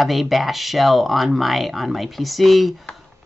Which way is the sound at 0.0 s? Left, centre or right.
Centre.